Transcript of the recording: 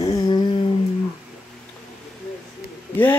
Yeah.